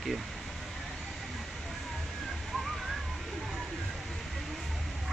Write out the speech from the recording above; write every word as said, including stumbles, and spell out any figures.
You.